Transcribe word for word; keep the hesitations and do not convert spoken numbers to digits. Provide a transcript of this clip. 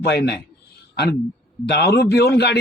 उपाय नाही. आणि दारू पिऊन गाडी.